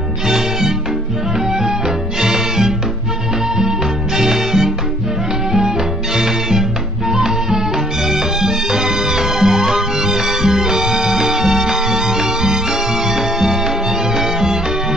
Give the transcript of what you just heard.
(no speech)